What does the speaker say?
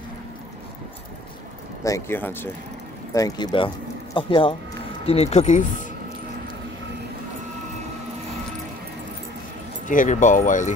Thank you, Hunter. Thank you, Belle. Oh, yeah. Do you need cookies? Do you have your ball, Wiley?